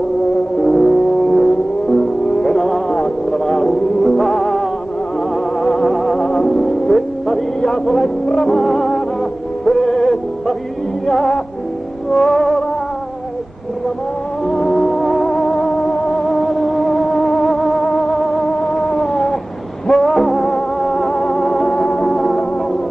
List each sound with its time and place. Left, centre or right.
0.6 s vehicle: centre
5.3 s music: centre
14.4 s music: centre